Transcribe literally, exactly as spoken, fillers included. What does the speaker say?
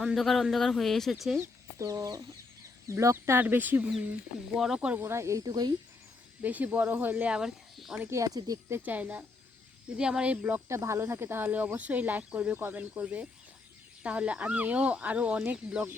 অন্ধকার অন্ধকার হয়ে এসেছে, তো ব্লগটা আর বেশি বড় করব না, এইটুকুই। বেশি বড় হলে আবার অনেকেই আছে দেখতে চায় না। যদি আমার এই ব্লগটা ভালো থাকে তাহলে অবশ্যই লাইক করবে, কমেন্ট করবে, তাহলে আমিও আরও অনেক ব্লগ।